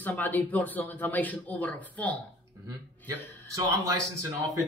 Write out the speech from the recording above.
Somebody personal information over a phone. Mm-hmm. Yep. So I'm licensed in all 50.